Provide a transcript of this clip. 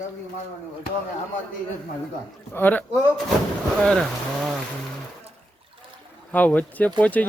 અરે અરે, હા હા, વચ્ચે પહોંચી.